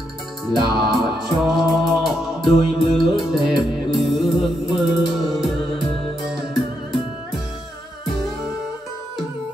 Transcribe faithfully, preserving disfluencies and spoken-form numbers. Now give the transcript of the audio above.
Là cho đôi lứa đẹp ước mơ.